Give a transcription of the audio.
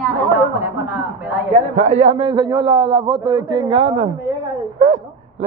Ya me enseñó la foto de quién gana.